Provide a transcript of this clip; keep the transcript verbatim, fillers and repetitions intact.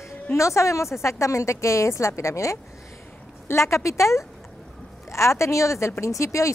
No sabemos exactamente qué es la pirámide. La capital ha tenido desde el principio y